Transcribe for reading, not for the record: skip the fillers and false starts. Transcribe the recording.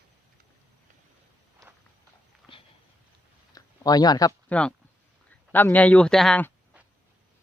อ้อยยอดครับพี่น้อง ลำใหญ่อยู่แต่ห่าง